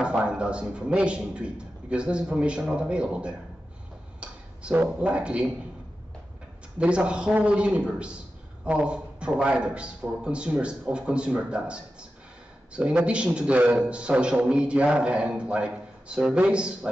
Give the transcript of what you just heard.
Find those information in Twitter because those information are not available there. So luckily, there is a whole universe of providers for consumers of consumer datasets. So in addition to the social media and like surveys,